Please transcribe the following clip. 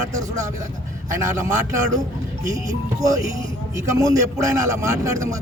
మాట్లాడతారు చూడ, ఆ విధంగా ఆయన అలా మాట్లాడు. ఇక ముందు ఎప్పుడైనా అలా మాట్లాడితే.